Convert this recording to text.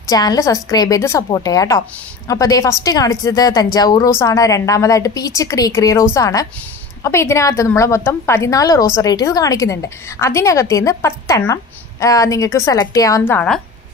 Channel subscribe ചെയ്ത് support ചെയ്യാം കേട്ടോ. അപ്പോൾ അതേ ഫസ്റ്റ് കാണിച്ചത് തഞ്ചാവൂർ റോസാണ്. രണ്ടാമതായിട്ട് പീച്ച് ക്രീക്രി റോസാണ്. അപ്പോൾ ഇതിനകത്ത് നമ്മൾ മൊത്തം 14 റോസ് വെറൈറ്റീസ് കാണിക്കുന്നുണ്ട്. അതിനകത്ത് നിന്ന് 10 എണ്ണം നിങ്ങൾക്ക് സെലക്ട് ചെയ്യാവുന്നതാണ്.